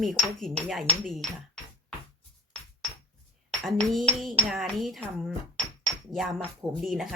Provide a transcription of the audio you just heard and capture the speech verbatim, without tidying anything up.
มีโคกหินใหญ่ๆยิ่งดีค่ะ อันนี้งานี่ทำ ยาหมักผมดีนะคะ